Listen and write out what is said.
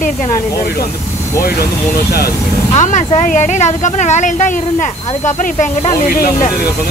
இருக்கேன் நான் இது வரைக்கும். கோவிட் வந்து 3 வருஷம் ஆகுது மேடம். ஆமாம் சார், இடையில அதுக்கப்புறம் வேலையில் தான் இருந்தேன். அதுக்கப்புறம் இப்போ என்கிட்ட அந்த இது இல்லை.